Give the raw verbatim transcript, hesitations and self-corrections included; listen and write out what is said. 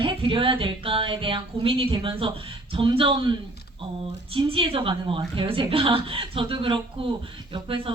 해드려야 될까에 대한 고민이 되면서 점점 어, 진지해져 가는 것 같아요. 제가 저도 그렇고 옆에서.